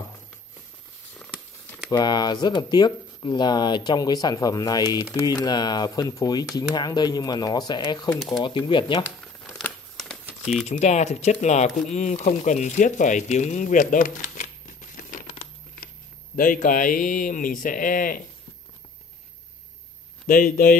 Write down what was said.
Và rất là tiếc là trong cái sản phẩm này tuy là phân phối chính hãng đây nhưng mà nó sẽ không có tiếng Việt nhé. Thì chúng ta thực chất là cũng không cần thiết phải tiếng Việt đâu. Đây cái mình sẽ đây.